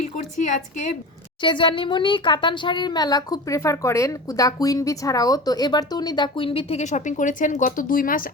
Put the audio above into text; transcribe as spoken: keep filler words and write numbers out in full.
করছি আজকে। শেজওয়ানিমণি কাতান শাড়ির মেলা খুব প্রেফার করেন the queen B ছাড়াও। তো এবার তো উনি the queen B থেকে শপিং করেছেন গত দুই মাস।